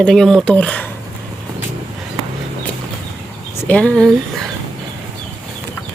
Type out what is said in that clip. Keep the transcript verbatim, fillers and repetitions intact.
Ito yung motor. So, yan.